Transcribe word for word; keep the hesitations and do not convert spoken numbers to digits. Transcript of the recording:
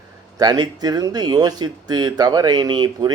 தனித்திருந்து யோசித்து தவறை நீ புரி.